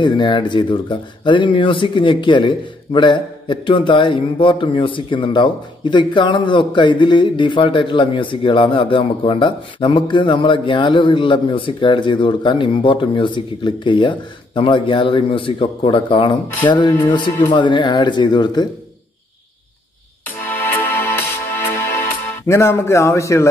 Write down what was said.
ഇതിനെ ആഡ് ചെയ്ത് കൊടുക്കുക. അതിന് മ്യൂസിക് ഞെക്കിയാൽ ഇവിടെ ഏറ്റവും താഴെ ഇമ്പോർട്ട് മ്യൂസിക് എന്നുണ്ടാവും. ഇത് കാണുന്നതൊക്കെ ഇതിൽ ഡിഫോൾട്ടായിട്ടുള്ള മ്യൂസിക്കുകളാണ്. അത് നമുക്ക് വേണ്ട. നമുക്ക് നമ്മളെ ഗ്യാലറിയിലുള്ള മ്യൂസിക് ആഡ് ചെയ്ത് കൊടുക്കാൻ import music click ചെയ്യുക. നമ്മളെ ഗ്യാലറി മ്യൂസിക് ഒക്കെ കൂടെ കാണും. ഞാനൊരു മ്യൂസിക്കും അതിനെ ആഡ് ചെയ്ത് കൊടുത്ത് ഇങ്ങനെ നമുക്ക് ആവശ്യമുള്ള